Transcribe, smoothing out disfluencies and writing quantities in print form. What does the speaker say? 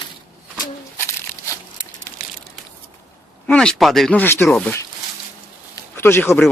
Вони ж падають, ну що ж ти робиш? Хто ж їх обриває?